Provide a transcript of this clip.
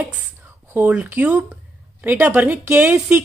X whole cube, ரைட்டா? பாருங்க, கேசி.